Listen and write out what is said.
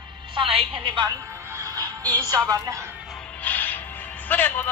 上了一天的班，已经下班了，4点多钟。